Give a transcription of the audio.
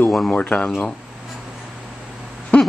One more time though.